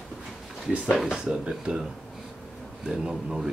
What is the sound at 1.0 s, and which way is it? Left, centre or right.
Speech, centre.